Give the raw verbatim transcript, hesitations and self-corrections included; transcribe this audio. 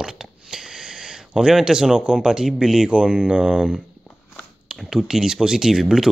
Ovviamente sono compatibili con uh, tutti i dispositivi Bluetooth.